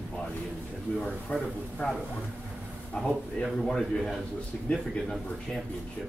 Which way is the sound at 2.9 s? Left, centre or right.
Centre.